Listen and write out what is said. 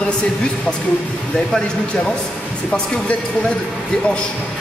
Redresser le buste parce que vous n'avez pas les genoux qui avancent, c'est parce que vous êtes trop raide des hanches.